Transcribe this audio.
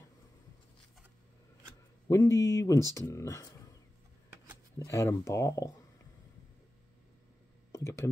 Wendy Winston. And Adam Ball. Like a